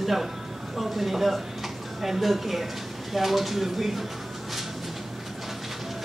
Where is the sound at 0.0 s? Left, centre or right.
Centre.